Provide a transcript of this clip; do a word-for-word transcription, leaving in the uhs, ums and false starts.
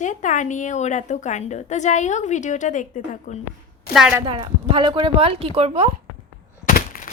তা নিয়ে ওরা তো কাণ্ড। তো যাই হোক, ভিডিওটা দেখতে থাকুন। দাঁড়া দাঁড়া, ভালো করে বল কি করব।